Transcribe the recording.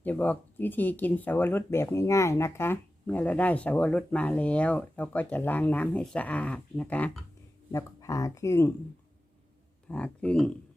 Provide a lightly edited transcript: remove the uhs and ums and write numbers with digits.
จะบอกวิธีกินเสาวรสแบบง่ายๆนะคะ เมื่อเราได้เสาวรสมาแล้ว เราก็จะล้างน้ำให้สะอาดนะคะ แล้วก็ผ่าครึ่ง ผ่าครึ่ง